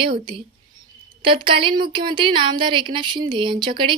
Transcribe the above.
होते. तत्कालीन मुख्यमंत्री नामदार एकनाथ शिंदे यांच्याकडे.